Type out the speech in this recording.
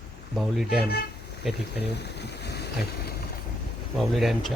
बाहुली डॅम या ठिकाणी आहे. बाहुली डॅमच्या.